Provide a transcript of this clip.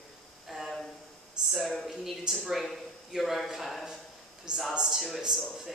So you needed to bring your own kind of pizzazz to it, sort of thing.